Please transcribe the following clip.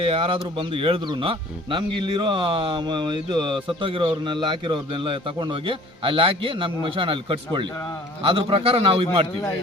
ಯಾರಾದ್ರೂ ಬಂದು ಹೇಳಿದ್ರು ನಮ್ಗೆ ಇಲ್ಲಿರೋ ಇದು ಸತ್ತೋಗಿರೋರ್ನೆಲ್ಲ ಹಾಕಿರೋರ್ನೆಲ್ಲ ತಗೊಂಡೋಗಿ ಅಲ್ಲಿ ಹಾಕಿ ನಮ್ಗೆ ಮಶಾನ ಅಲ್ಲಿ ಕಟ್ಸ್ಕೊಳ್ಳಿ. ಅದ್ರ ಪ್ರಕಾರ ನಾವು ಇದು ಮಾಡ್ತೀವಿ.